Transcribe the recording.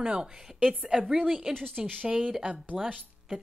No, it's a really interesting shade of blush that